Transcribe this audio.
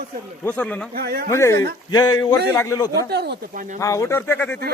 ओसरलं ना, म्हणजे हे वरती लागलेलं होतं. ओट्यावर होतं पाणी. हा, ओट्यावर ते का ते तिकडे.